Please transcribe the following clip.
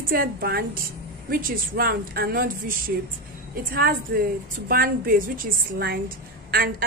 Pleated band, which is round and not V-shaped. It has the turban base, which is lined, and